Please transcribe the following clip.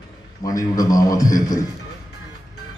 മണിയുടെ നാമധേയത്തിൽ.